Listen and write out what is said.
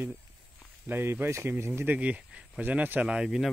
ꯂꯩꯔꯤꯕ ꯁ꯭ꯀꯤꯝꯁꯤꯡꯁꯤꯗꯒꯤ ꯐꯖꯅ ꯆꯂꯥꯏꯕꯤꯅꯕ꯫